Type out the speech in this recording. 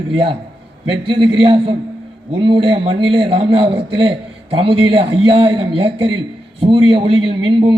பெற்றிருக்கிறியா? சொல். உன்னுடைய மண்ணிலே ராமநாதபுரத்திலே கமுதியிலே 5000 ஏக்கரில் சூரிய ஒளியில் மின்பூங்கா.